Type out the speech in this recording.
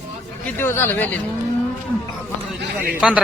किती दिवस झालं वेलेले? 15.